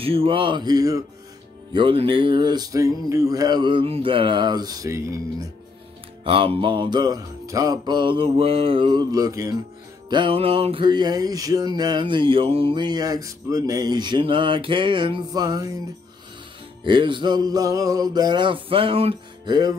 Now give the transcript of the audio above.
You are here. You're the nearest thing to heaven that I've seen. I'm on the top of the world looking down on creation, and the only explanation I can find is the love that I found.